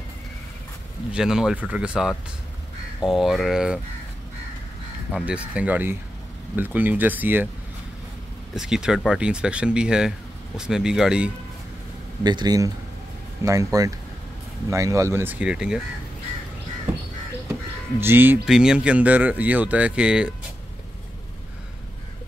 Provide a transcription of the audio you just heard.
Genuine oil filter के साथ। और आप देख सकते हैं गाड़ी बिल्कुल न्यू जैसी है। इसकी third party inspection भी है, उसमें भी गाड़ी बेहतरीन 9.9 गालिबन इसकी रेटिंग है। जी प्रीमियम के अंदर ये होता है कि।